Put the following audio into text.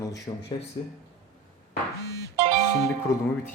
Oluşuyormuş hepsi. Şimdi kurulumu.